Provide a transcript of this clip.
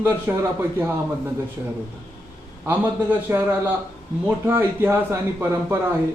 सुंदर शहरापैकी हा अहमदनगर शहर होता. अहमदनगर शहराला मोठा इतिहास आणि परंपरा आहे.